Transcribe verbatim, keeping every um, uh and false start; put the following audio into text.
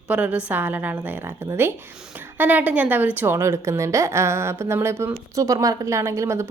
ഒരു സാലഡാണ് തയ്യാറാക്കുന്നത്. അതിനായിട്ട് ഞാൻ എന്താ ഒരു ചോളം എടുക്കുന്നുണ്ട്. അപ്പം നമ്മളിപ്പം സൂപ്പർ മാർക്കറ്റിലാണെങ്കിലും അതുപോലെ.